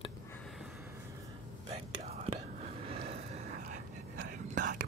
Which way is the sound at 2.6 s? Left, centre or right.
Right.